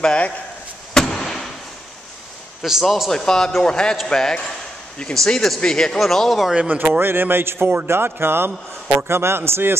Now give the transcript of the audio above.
Back. This is also a 5-door hatchback. You can see this vehicle in all of our inventory at mhford.com or come out and see us